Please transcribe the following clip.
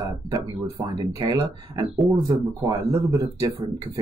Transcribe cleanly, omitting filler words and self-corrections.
that we would find in Keila, and all of them require a little bit of different